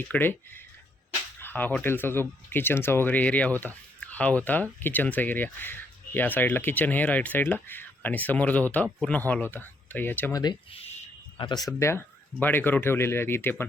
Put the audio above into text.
इकडे हा हॉटेलचा जो किचनचा वगैरे एरिया होता, हा होता किचनचा एरिया. या साईडला किचन आहे राईट साईडला आणि समोर जो होता पूर्ण हॉल होता. तर याच्यामध्ये आता सध्या भाडेकरू ठेवलेले आहेत इथे पण.